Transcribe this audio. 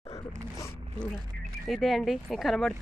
ఇదే అండి కనబడుతుంది.